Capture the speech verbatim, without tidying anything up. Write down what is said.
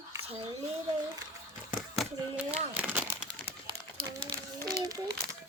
젤리를 젤리랑.